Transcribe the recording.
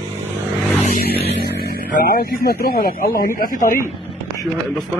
العالم كيف ما تروحوا لك الله هنيك في طريق. شو بس.